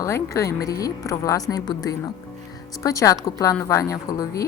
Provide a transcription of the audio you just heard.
Маленької мрії про власний будинок. Спочатку планування в голові.